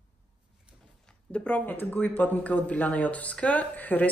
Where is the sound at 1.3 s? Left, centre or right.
Centre.